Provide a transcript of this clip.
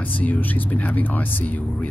ICU. She's been having ICU.